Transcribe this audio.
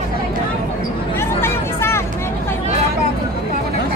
Meron tayong isa. Meron tayong isa.